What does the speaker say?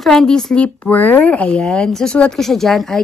Trendy sleepwear. Ayan. Susulat ko siya dyan. I